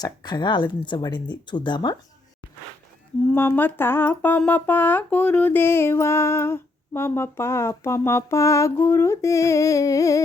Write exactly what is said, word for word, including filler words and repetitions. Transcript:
చక్కగా ఆలపించబడింది. చూద్దామా? మమ తాపమపా గురుదేవా, మమ పాపమపా గురుదేవా.